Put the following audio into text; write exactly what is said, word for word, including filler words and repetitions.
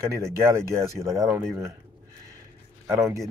I need a galley gasket. Like, I don't even, I don't get